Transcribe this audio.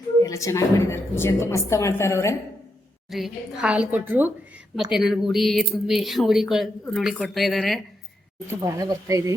ಎಲ್ಲ ಚೆನ್ನಾಗಿ ಮಾಡಿದ್ದಾರೆ. ಪೂಜೆ ಅಂತೂ ಮಸ್ತ್ ಮಾಡ್ತಾರೆ ಅವ್ರೆ. ರೀ ಹಾಲು ಕೊಟ್ಟರು, ಮತ್ತು ನನಗೆ ಉಡಿ ತುಂಬಿ ಉಡಿ ನೋಡಿ ಕೊಡ್ತಾ ಇದ್ದಾರೆ. ಅಂತೂ ಭಾಳ ಬರ್ತಾ ಇದೆ.